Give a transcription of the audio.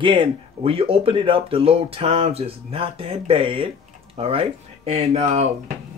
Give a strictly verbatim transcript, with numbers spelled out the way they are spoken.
Again, when you open it up, the load times is not that bad. All right. And uh,